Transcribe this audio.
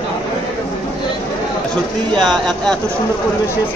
সত্যি এত সুন্দর পরিবেশে।